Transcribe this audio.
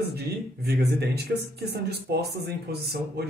De vigas idênticas que estão dispostas em posição